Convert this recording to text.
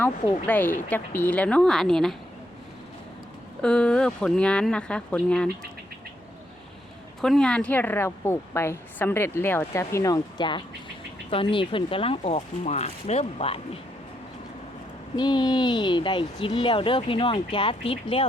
เฮาปลูกได้จักปีแล้วเนาะอันนี้นะ เออ ผลงานนะคะ ผลงาน ผลงานที่เราปลูกไปสำเร็จแล้วจ้าพี่น้องจ้า ตอนนี้เพิ่นกำลังออกหมากเด้อบาดนี่ นี่ได้กินแล้วเด้อพี่น้องจ้าติดแล้ว